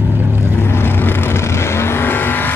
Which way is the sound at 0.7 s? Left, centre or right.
Left.